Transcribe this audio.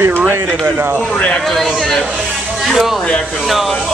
Rated right now. Overreacted a little bit. You overreacted a little bit.